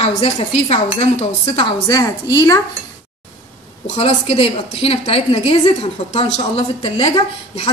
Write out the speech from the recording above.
عاوزاها خفيفة، عاوزاها متوسطه، عاوزاها تقيلة. وخلاص كده يبقى الطحينه بتاعتنا جهزت. هنحطها ان شاء الله في التلاجة لحد.